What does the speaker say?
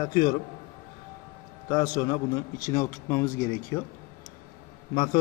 Takıyorum. Daha sonra bunu içine oturtmamız gerekiyor.